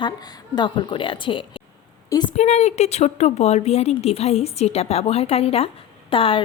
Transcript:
দখল করে আছে। স্পিনার একটি ছোট্ট বল বিয়ারিং ডিভাইস, যেটা ব্যবহারকারীরা তার